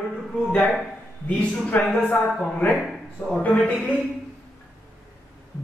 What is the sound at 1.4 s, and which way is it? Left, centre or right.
Speech, centre.